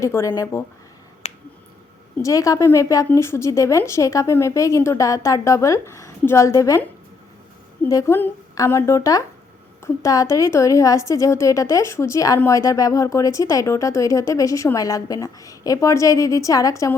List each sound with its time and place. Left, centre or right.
0.0 s a woman's voice: centre
1.2 s finger snapping: left
2.2 s a woman's voice: centre
7.9 s a woman's voice: centre